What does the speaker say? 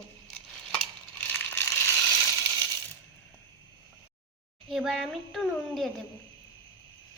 এবার আমি একটু নুন দিয়ে দেব।